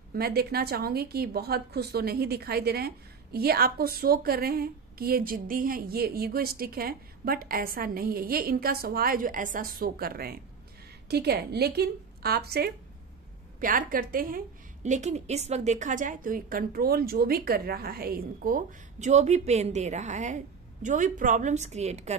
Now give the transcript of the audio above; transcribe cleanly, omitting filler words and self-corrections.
मैं देखना चाहूंगी कि बहुत खुश तो नहीं दिखाई दे रहे हैं, ये आपको शो कर रहे हैं कि ये जिद्दी हैं, ये ईगोइस्टिक हैं, बट ऐसा नहीं है, ये इनका स्वभाव है जो ऐसा शो कर रहे हैं, ठीक है। लेकिन आपसे प्यार करते हैं, लेकिन इस वक्त देखा जाए तो कंट्रोल जो भी कर रहा है इनको, जो भी पेन दे रहा है, जो भी प्रॉब्लम्स क्रिएट कर